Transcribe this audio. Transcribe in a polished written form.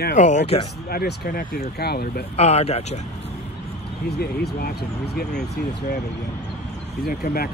Now. Oh, okay. I just connected her collar, but I gotcha. He's watching. He's getting ready to see this rabbit again. He's gonna come back.